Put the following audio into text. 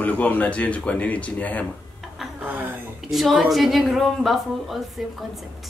Mlikuwa mna change kwa nini chini ya hema? Ai, in corner. Choo, Changing room, bafu, all same concept.